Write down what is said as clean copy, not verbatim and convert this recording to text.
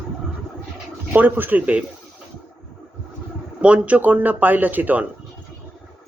পরের প্রশ্ন লিখবে, পঞ্চকন্যা পাইলা চেতন।